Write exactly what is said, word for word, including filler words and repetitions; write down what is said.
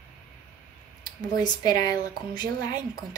Vou esperar ela congelar enquanto